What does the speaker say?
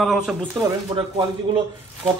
হচ্ছে বুঝতে পারবেন প্রোডাক্ট কোয়ালিটিগুলো কত।